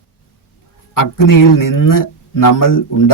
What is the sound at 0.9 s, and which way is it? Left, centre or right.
Speech, left.